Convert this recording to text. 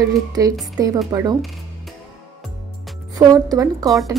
Threads தேவைப்படும். Fourth one cotton.